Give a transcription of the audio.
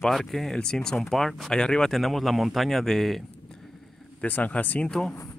Parque, el Simpson Park. Allá arriba tenemos la montaña de San Jacinto.